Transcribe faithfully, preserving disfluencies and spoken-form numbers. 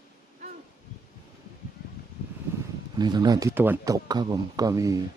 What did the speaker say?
ในทางด้านทิศตะวันตกครับผมก็มี